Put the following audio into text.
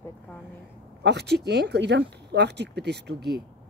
Պետք է անի։ Աղջիկ ենք, իրան աղջիկ պիտի ստուգի։